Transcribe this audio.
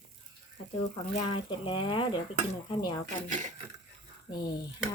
ปลาทูของยายเสร็จแล้ว เดี๋ยวไปกินกับข้าวเหนียวกัน นี่